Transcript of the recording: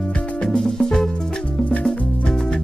(no speech)